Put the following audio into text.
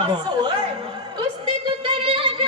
असं होय. कुस्तीत उतरला.